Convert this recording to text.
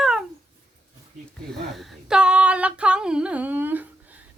พริกที่มากเลย กาละครั้งหนึ่ง